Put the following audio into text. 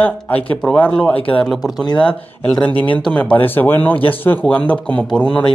Hay que probarlo, hay que darle oportunidad. El rendimiento me parece bueno. Ya estuve jugando como por una hora y